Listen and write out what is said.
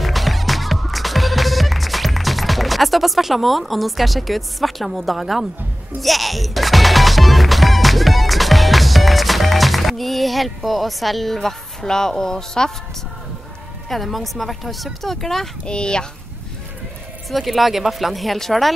Jeg står på Svartlamoen, og nå skal jeg sjekke ut Svartlamodagene. Yay! Vi holder på å selge vafler og saft. Er det mange som har vært og kjøpt til dere det? Ja. Så dere lager vaflene helt sjøl, da?